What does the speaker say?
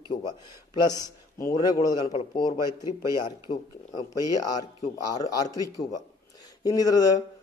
Cube plus ಮೂರನೇ ಗೋಳದ ಘನಫಲ 4 by 3 pi r cube, pi r cube r 3 cube. ಇನ್ನು ಇದ್ರದ.